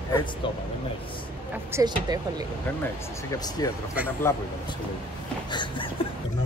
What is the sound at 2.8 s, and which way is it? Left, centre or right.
Speech, centre.